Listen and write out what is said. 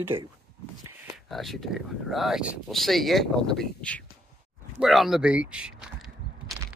You do. As you do. Right, we'll see you on the beach. We're on the beach.